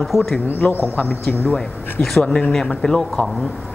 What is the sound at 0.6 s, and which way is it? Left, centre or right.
Speech, left.